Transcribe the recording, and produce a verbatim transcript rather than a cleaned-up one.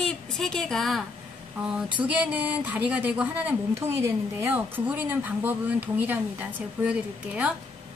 세 개가 어, 두 개는 다리가 되고 하나는 몸통이 되는데요. 구부리는 방법은 동일합니다. 제가 보여드릴게요.